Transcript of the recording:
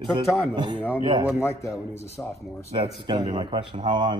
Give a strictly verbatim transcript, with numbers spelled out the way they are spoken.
Took time though, you know. I mean, Yeah. It wasn't like that when he was a sophomore. So That's going to be my question. How long?